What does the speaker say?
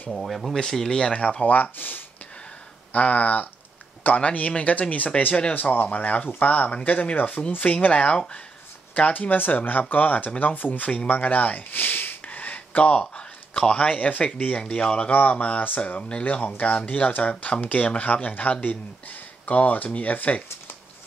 โหอย่าเพิ่งไปซีเรียสนะครับ เพราะว่า ก่อนหน้านี้มันก็จะมี Special ไดโนเสาร์ออกมาแล้วถูกป้า มันก็จะมีแบบฟุ้งฟิ้งไปแล้ว การ์ดที่มาเสริมนะครับ ก็อาจจะไม่ต้องฟุ้งฟิ้งบ้างก็ได้ ก็ขอให้เอฟเฟกดีอย่างเดียว แล้วก็มาเสริมในเรื่องของการที่เราจะทำเกมนะครับ อย่างธาตุดิน ก็จะมีเอฟเฟก